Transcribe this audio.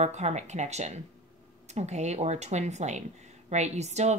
A karmic connection, okay, or a twin flame, right? You still